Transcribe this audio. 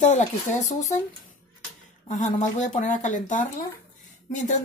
De la que ustedes usen. Ajá, nomás voy a poner a calentarla. Mientras.